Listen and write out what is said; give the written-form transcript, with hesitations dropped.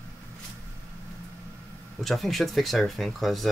Which I think should fix everything, because